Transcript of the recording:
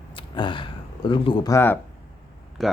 เรื่องสุขภาพ